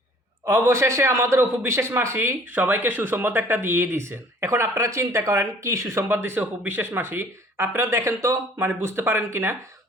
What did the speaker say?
অবশেষে আমাদের অপু বিশ্বাস মাসি সবাইকে সুসংবাদ একটা দিয়ে দিয়েছেন। এখন আপনারা চিন্তা করেন কি সুসংবাদ দিছে অপু বিশ্বাস মাসি, আপনারা দেখেন তো মানে বুঝতে পারেন কিনা।